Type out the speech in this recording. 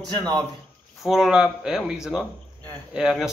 19. Foram lá. É, um MiG-19? É. É, avião.